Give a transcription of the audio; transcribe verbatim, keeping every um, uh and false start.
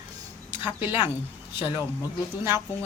Happy lang. Shalom. Magluto na ako.